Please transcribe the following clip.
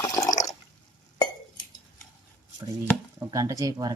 ఇప్పుడు ఇవి ఒక గంట సేపు వరకు.